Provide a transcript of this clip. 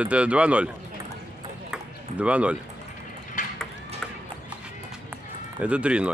Это 2-0. 2-0. Это 3-0.